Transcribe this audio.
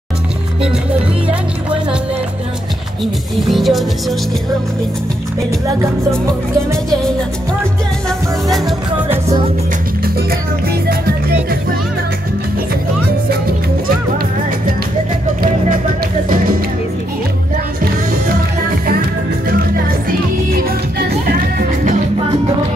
Mi melodía y mi buena letra, y mi estribillo de esos que rompen, pero la canto porque me llena, porque la paz de los corazones, porque no pide nadie que cuenta, y se lo pienso con mucha falta, que tengo pena para lo que sueña. Y yo la canto, la canto, la sigo cantando cuando.